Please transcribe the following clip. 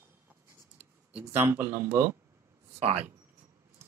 Example number 5.